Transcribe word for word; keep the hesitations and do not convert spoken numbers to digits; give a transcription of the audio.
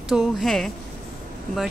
तो है, बट।